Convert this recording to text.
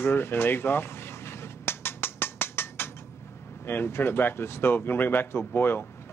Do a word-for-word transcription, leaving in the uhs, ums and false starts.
And eggs off, and turn it back to the stove. You're gonna bring it back to a boil.